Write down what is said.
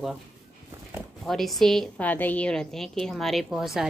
और इससे फ़ायदा ये रहते हैं कि हमारे बहुत सारे।